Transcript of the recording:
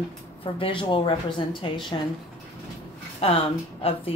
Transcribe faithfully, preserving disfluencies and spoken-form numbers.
For visual representation um, of the